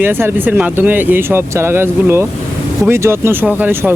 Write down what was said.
Courier সার্ভিসের মাধ্যমে এই সব চারা গাছগুলো খুবই যত্ন সহকারে।